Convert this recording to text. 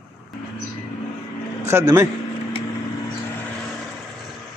خدم اي.